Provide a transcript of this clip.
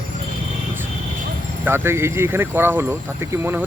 তাতে এই যে এখানে করা হলো, তাতে কি মনে হচ্ছে?